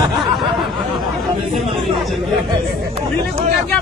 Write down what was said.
Amesema alinichangia pesa. Nilikuchangia.